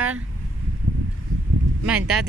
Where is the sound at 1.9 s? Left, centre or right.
Centre.